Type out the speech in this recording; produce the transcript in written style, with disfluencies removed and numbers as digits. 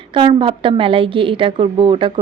কারণ ভাবতাম মেলায় গিয়ে এটা করব ওটা করব।